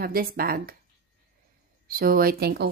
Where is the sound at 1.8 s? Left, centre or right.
Right.